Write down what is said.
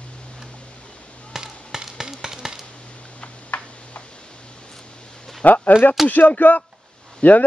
Ah, un ver touché encore. Il y a un ver.